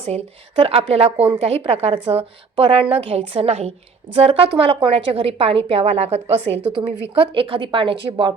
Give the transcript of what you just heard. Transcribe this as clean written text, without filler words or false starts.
असेल तर आपल्याला कोणत्याही प्रकारचं परान्न घ्यायचं नाही. जर का तुम्हाला कोणाच्या घरी पाणी प्यावा लागत असेल तर तुम्ही विकत एखादी पाण्याची बॉटल.